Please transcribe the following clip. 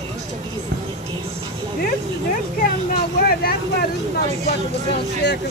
This camera not work. That's why this motherfucker was gonna share.